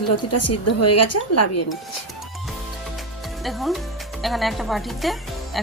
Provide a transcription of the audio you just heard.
লতিটা সিদ্ধ হয়ে গেছে, লাভিয়ে নিচ্ছি। দেখুন, এখানে একটা বাটিতে